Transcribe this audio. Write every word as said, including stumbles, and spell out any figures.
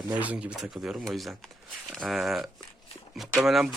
Mezun gibi takılıyorum o yüzden. Ee, muhtemelen.